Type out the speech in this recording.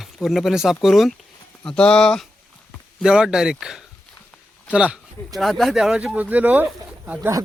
पूर्णपणे साफ करून आता देवळात डायरेक्ट. चला तर आता देवळाची पोचलेलो आता.